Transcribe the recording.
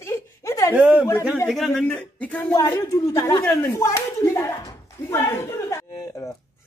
I tɛrɛ ni. I kana nani dɛ. I kana nani. Wari julu t'a la. I kana nani. Wari julu t'a la. Wari julu t'a la. Ala.